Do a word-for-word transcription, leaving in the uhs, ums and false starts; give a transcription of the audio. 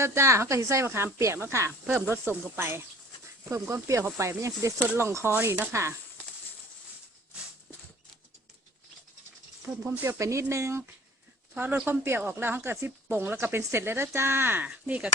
จ้าเขาก็สิใส่มะขามเปียกเนาะค่ะ เพิ่มรสส้มเข้าไป เพิ่มความเปรี้ยวเข้าไปมันยังสิได้สดล่องคอนี่เนาะค่ะ เพิ่มความเปรี้ยวไปนิดนึง พอลดความเปรี้ยวออกแล้วเขาก็สิปรุงแล้วก็เป็นเสร็จเลยนะจ้า นี่ก็